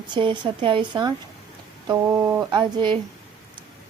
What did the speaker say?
છે 27/8. તો આજે.